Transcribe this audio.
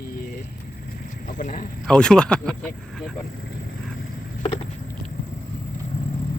เอาก่อนนะ เอาชัวร์ เช็คเช็คก่อน